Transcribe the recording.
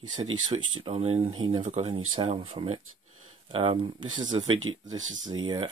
He said he switched it on and he never got any sound from it. This is the video. This is the